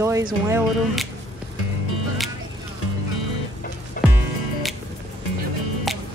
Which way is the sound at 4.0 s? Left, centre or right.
Left.